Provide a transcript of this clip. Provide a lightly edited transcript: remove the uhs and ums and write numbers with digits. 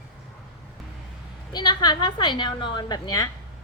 นี่นะคะถ้าใส่แนวนอนแบบเนี้ย